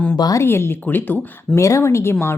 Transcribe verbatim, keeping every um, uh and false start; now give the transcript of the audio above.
ಅಂಬಾರಿಯಲ್ಲಿ ಕುಳಿತು ಮೆರವಣಿಗೆ.